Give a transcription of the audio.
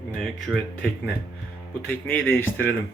Ne? Küvet tekne. Bu tekneyi değiştirelim.